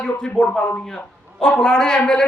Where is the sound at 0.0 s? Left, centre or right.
Centre.